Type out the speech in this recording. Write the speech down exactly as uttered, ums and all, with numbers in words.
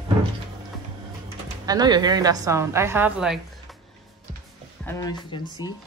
I know you're hearing that sound. I have like, I don't know if you can see.